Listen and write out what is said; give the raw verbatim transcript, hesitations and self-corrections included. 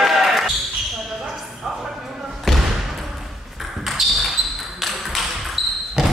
Zweiter Satz, Aufschlag Jonas.